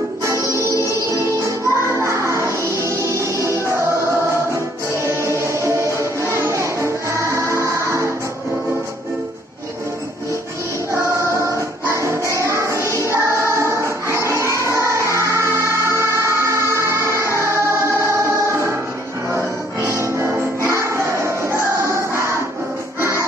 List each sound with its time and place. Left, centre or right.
0.2 s music: right
4.9 s music: right
10.9 s music: right
19.8 s music: right